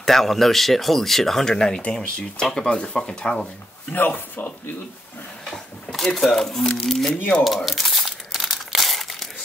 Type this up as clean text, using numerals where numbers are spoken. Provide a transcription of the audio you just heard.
That one, no shit. Holy shit, 190 damage, dude. Talk about your fucking Taliban. No, fuck, dude. It's a manure.